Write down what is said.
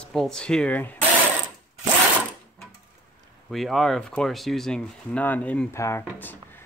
Bolts here. We are, of course, using non-impact.